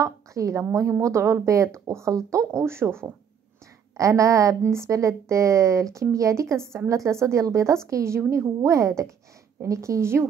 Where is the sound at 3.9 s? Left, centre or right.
Right.